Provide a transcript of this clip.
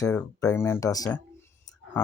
Pregnant আছে।